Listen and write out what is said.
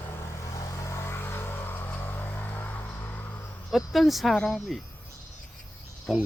어떤 사람이.